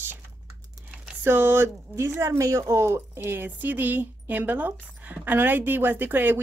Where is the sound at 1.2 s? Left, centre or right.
Right.